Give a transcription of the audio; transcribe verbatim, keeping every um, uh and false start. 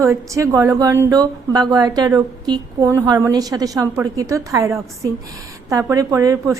হচ্ছে গলগণ্ড বা গয়টার রোগটি কোন হরমোনের সাথে সম্পর্কিত? থাইরক্সিন। তারপরে পরের প্রশ্ন।